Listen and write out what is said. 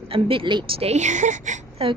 I'm a bit late today.